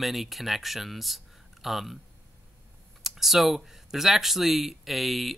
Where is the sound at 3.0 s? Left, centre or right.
Centre.